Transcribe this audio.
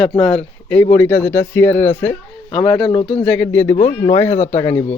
আপনার এই বডিটা যেটা সিআরের আছে, আমরা একটা নতুন জ্যাকেট দিয়ে দিব, 9000 টাকা নিব।